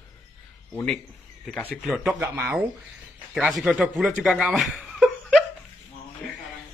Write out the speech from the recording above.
Unik, dikasih glodok nggak mau, dikasih glodok bulat juga nggak mau.